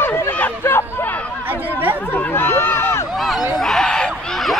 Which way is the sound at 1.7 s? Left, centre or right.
Right.